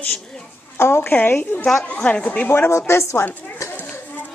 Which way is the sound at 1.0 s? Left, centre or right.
Left.